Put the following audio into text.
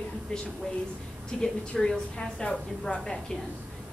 Efficient ways to get materials passed out and brought back in.